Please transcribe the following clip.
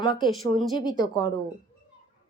আমাকে সঞ্জীবিত করো।